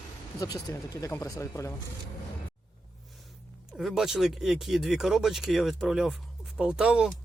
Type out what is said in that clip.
Запчастини такі для компресора відправляємо. Ви бачили, які дві коробочки я відправляв в Полтаву.